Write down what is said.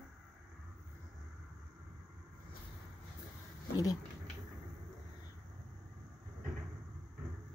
Miren.